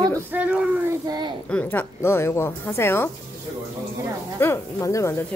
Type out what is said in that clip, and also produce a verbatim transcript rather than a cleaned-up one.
저도 셀로문에. 응, 자, 너 이거 하세요. 싫어요. 응, 만들 만들.